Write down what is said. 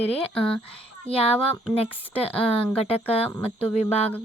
ಯಾವ ನೆಕ್ಸ್ಟ್ ಘಟಕ ಮತ್ತು ವಿಭಾಗ.